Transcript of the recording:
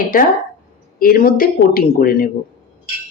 এটা এর মধ্যে কোটিং করে নেব।